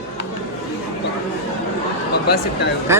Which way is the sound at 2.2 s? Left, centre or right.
Left.